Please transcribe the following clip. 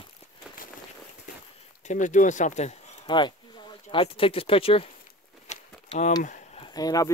Tim is doing something. All right. I have to take this picture. And I'll be